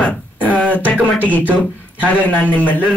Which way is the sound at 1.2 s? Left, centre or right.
Left.